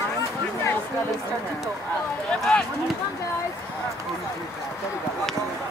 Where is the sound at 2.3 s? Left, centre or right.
Centre.